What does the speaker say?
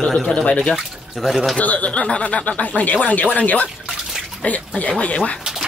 Được chưa, được vậy, được chưa? Được rồi, được rồi. Đang dậy quá, đang dậy quá, đang dậy quá. Nó dậy quá, dậy quá.